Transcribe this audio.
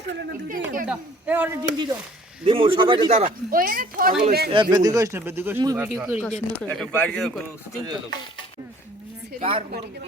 দিমু সবাইকে দাঁড়া। এ বেদি কইস না, বেদি কইস না। ভিডিও করি।